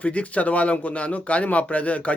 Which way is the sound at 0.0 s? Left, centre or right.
Left.